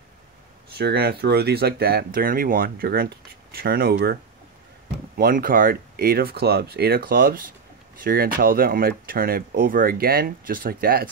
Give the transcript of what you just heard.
So you're going to throw these like that. They're going to be one. You're going to turn over one card, 8 of clubs. 8 of clubs. So you're going to tell them, I'm going to turn it over again, just like that.